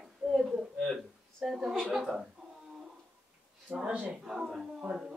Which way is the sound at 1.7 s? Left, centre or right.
Centre.